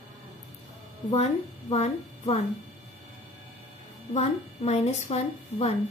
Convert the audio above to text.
1 1 1 1 minus 1 1.